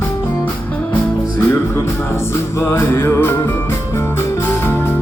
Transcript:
Зірку називаю.